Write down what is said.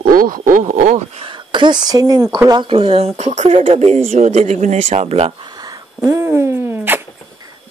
Oh oh oh. Kız senin kulakların kıkıra da benziyor dedi Güneş abla.